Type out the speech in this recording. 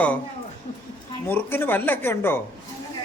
മുറുക്കിന് പല്ലൊക്കെ ഉണ്ടോ?